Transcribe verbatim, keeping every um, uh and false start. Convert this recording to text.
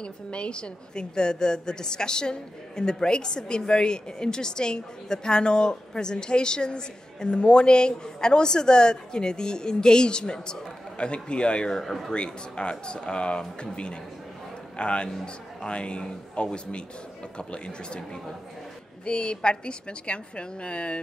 Information. I think the, the, the discussion in the breaks have been very interesting, the panel presentations in the morning, and also the, you know, the engagement. I think P E I are, are great at um, convening, and I always meet a couple of interesting people. The participants come from uh,